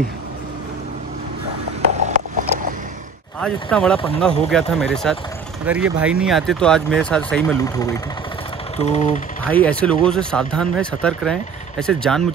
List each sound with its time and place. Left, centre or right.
2.0 s mechanisms: centre
3.3 s speech: centre
8.7 s a sound: centre
9.4 s speech: centre